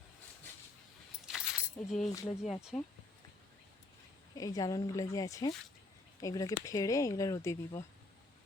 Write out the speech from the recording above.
এই যে এইগুলো যে আছে, এই জ্বালনগুলো যে আছে, এগুলোকে ফেড়ে এগুলো রোদে দিব।